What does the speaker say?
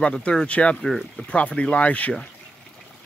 About the third chapter, the prophet Elisha.